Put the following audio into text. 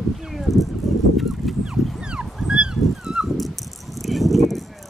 Girl. Good girl.